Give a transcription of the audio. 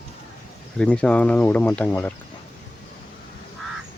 Permission வாங்கினாலும் விட மாட்டாங்க போல இருக்கு.